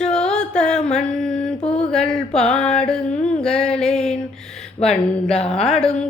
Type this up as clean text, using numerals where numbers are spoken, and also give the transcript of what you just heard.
புருஷோத்தமன் புகழ் பாடுங்களேன். வண்டாடும்.